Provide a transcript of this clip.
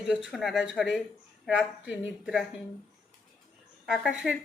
জোছনারা ঝরে রাত্রি নিদ্রাহীন। আকাশের।